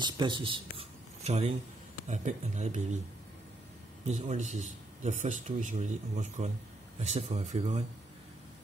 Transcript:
This batch is starting I pack another baby. This is the first two is already almost gone, except for my favorite one.